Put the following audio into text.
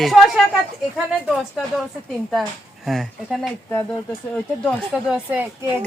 শসা এখানে 10টা ধরছে, তিনটা। হ্যাঁ। এখানে একটা ধরতেছে, ওইটা 10টা ধরছে, কে।